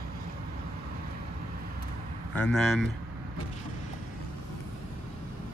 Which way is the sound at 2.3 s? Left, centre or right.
Centre.